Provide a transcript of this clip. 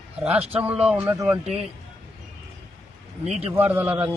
రాష్ట్రంలో ఉన్నటువంటి నీటిపారుదల.